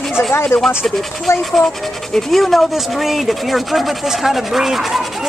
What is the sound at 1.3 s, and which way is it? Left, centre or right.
Speech, left.